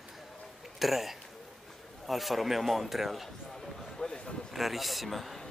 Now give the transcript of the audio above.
3 Alfa Romeo Montreal, rarissima.